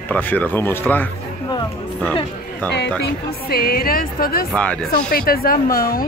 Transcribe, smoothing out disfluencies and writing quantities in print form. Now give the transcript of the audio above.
Pra feira, vamos mostrar? Vamos. Vamos. Tá, tá tem pulseiras, todas várias. São feitas à mão.